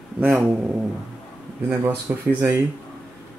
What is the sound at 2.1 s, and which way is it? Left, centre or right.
Speech, right.